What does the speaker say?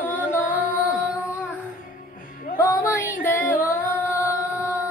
の思い出を。